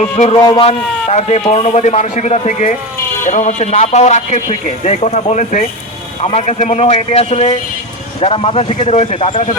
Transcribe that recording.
ফজলুর রহমান তার যে বর্ণবাদী মানসিকতা থেকে এবং হচ্ছে না পাওয়ার আক্ষেপ থেকে যে কথা বলেছে, আমার কাছে মনে হয় এটি আসলে যারা মাদ্রাসা শিক্ষিত রয়েছে তাদের আসলে।